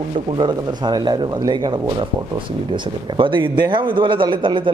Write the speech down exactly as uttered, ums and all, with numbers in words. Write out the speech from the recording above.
കൊണ്ട് കൊണ്ടു നടക്കുന്ന ഒരു സാധനം. എല്ലാവരും അതിലേക്കാണ് പോകുന്നത്, ഫോട്ടോസ്, വീഡിയോസ് ഒക്കെ എടുക്കാൻ. അപ്പോൾ അത് ഇദ്ദേഹം ഇതുപോലെ തള്ളി തള്ളി തള്ളി.